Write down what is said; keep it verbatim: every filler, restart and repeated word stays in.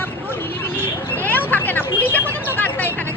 পুরো নিলিবিলি, কেউ থাকে না, পুলিশে পর্যন্ত গার্ড দেয় এখানে।